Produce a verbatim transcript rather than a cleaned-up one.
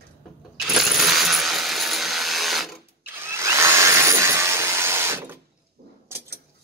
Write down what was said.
(no speech)